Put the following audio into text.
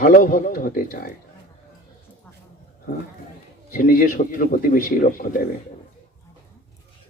ভালো ভক্ত হতে চায়, হ্যাঁ, সে নিজের শত্রুর প্রতি বেশি লক্ষ্য দেবে।